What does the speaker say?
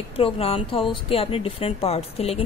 Programme था, उसके आपने डिफरेंट पार्ट्स थे, लेकिन।